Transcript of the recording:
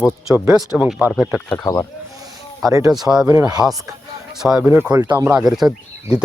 সর্বোচ্চ বেস্ট এবং পারফেক্ট একটা খাবার। আর এটা সয়াবিনের হাস্ক, সয়াবিনের খোলটা আমরা আগের দিতে।